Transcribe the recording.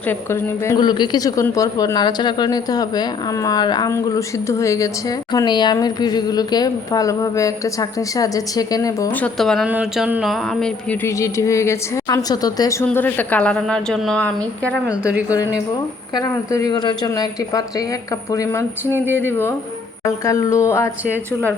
Subscribe করে নেবেন। আমগুলোকে কিছুক্ষণ পর পর নাড়াচাড়া করে নিতে হবে। আমার আমগুলো সিদ্ধ হয়ে গেছে। এখন এই আমের পিউরিগুলোকে ভালোভাবে একটা ছাঁকনির সাহায্যে ছেঁকে নেব। সত্য বানানোর জন্য আমের পিউরি রেডি হয়ে গেছে। আমসত্ত্বতে সুন্দর একটা কালার আনার জন্য আমি ক্যারামেল তৈরি করে নেব। ক্যারামেল তৈরি করার জন্য একটি পাত্রে 1 কাপ পরিমাণ চিনি দিয়ে দিব। হালকা লো আছে চুলার।